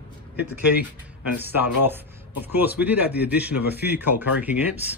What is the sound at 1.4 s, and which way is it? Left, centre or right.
Speech, centre.